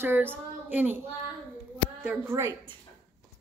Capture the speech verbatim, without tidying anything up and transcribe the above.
Any. They're great.